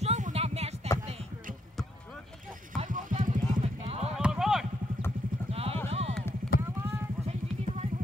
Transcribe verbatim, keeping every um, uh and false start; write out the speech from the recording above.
Sure will not match that thing. I wrote that with you, my God. I know. Changing.